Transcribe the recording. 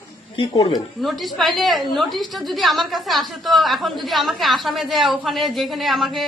কি করবেন? নোটিশ পাইলে, নোটিশটা যদি আমার কাছে আসে, তো এখন যদি আমাকে আসামে যায়, ওখানে যেখানে আমাকে।